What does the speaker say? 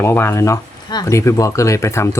เมื่อวานเลยเนาะ ค่ะ พอดีพี่บัวก็เลยไปทำธุ